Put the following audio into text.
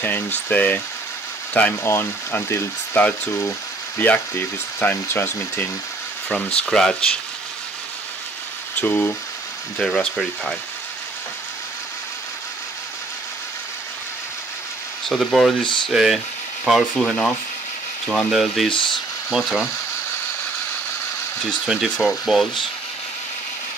Change the time on until it starts to be active. It's the time transmitting from scratch to the Raspberry Pi. So the board is powerful enough to handle this motor, which is 24 volts.